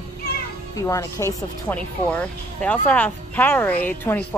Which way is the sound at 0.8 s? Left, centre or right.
Centre.